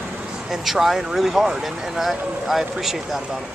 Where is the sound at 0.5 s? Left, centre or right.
Centre.